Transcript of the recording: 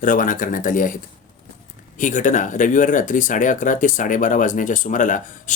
रवाना करण्यात आली आहेत. ही घटना रविवारी रात्री 11:30 ते 12:30 वाजण्याच्या सुमाराला.